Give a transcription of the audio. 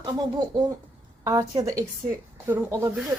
Ama bu un artı ya da eksi durum olabilir.